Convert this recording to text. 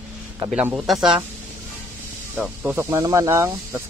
Kabilang butas ha. Ito, tusok na naman ang